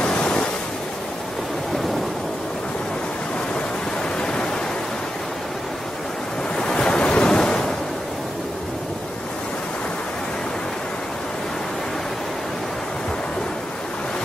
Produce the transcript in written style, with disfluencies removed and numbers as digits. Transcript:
(no speech)